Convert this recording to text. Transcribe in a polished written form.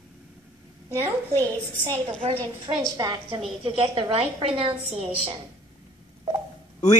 Now please say the word in French back to me to get the right pronunciation. Oui.